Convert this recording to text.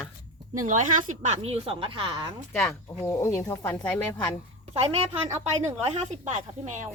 150 บาทมีอยู่2กระถาง จ้ะโอ้โหองค์หญิงทอฝันไซส์แม่พันธุ์ ไซส์แม่พันธุ์เอาไป150 บาทค่ะพี่แมว